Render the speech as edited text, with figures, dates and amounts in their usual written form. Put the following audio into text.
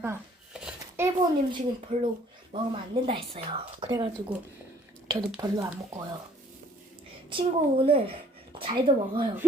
일본 음식은 별로 먹으면 안 된다 했어요. 그래가지고 저도 별로 안 먹어요. 친구는 잘도 먹어요.